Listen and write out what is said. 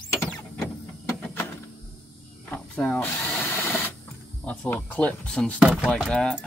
Pops out. Lots of little clips and stuff like that.